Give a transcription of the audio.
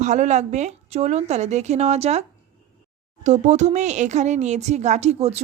ভালো লাগবে। চলুন তাহলে দেখে নেওয়া যাক। তো প্রথমেই এখানে নিয়েছি গাঠি কচু।